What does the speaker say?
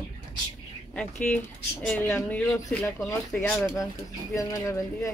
Aquí el amigo sí la conoce ya, ¿verdad? Entonces Dios me la bendiga.